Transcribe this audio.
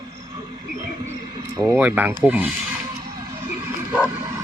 โอ้ย บางพุ่ม